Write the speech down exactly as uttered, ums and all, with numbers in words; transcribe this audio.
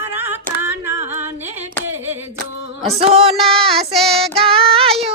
મારા કાનાને કેજો. સોના સે ગાયું.